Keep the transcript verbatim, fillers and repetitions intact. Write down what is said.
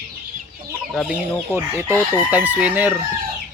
Grabing hinukod. Ito, two times winner.